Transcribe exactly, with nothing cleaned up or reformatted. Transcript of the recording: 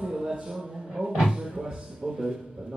You later on, yeah. All these requests will do, but not.